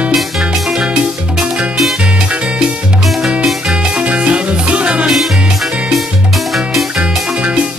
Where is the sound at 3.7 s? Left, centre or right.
Centre.